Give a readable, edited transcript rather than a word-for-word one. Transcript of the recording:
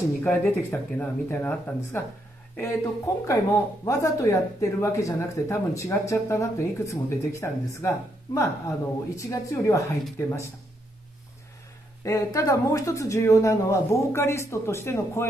2回出てきたっけなみたいなのあったんですが、今回もわざとやってるわけじゃなくて多分違っちゃったなっていくつも出てきたんですが、まあ、1月よりは入ってました。ただもう一つ重要なのは、ボーカリストとしての声。